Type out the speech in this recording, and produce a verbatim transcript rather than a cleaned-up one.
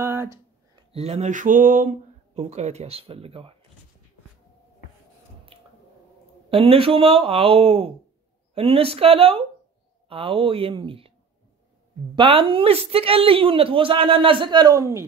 ለመሾም እውቀት ያስፈልገዋል። እንሹመው? አዎ። እንስቀለው? አዎ የሚል፣ በአምስት ቀን ልዩነት ሆሳዕናና ስቀለው የሚል።